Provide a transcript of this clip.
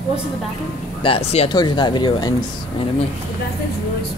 What's in the bathroom? That, see, I told you that video ends randomly. The bathroom's really small.